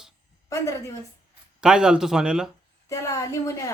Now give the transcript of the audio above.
15 दिवस. काय झालं होतं सोन्याला? त्याला लिमोनिया.